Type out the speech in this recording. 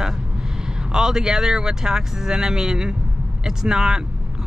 All together with taxes, and I mean, it's not